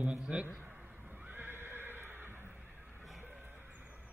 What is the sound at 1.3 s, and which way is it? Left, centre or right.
Horse, right.